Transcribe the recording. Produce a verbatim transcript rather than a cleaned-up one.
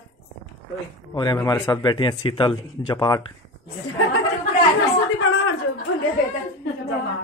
और यहाँ पे हमारे साथ बैठी हैं शीतल जपाट।